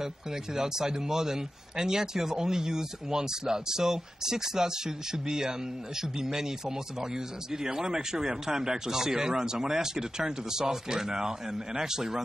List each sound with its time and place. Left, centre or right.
0.0 s a man's voice: centre